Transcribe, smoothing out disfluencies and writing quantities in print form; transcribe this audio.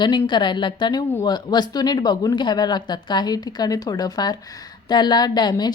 करायला लागतं आणि वस्तू नीट बघून घ्याव्या लागतात. काही ठिकाणी थोडंफार त्याला डॅमेज.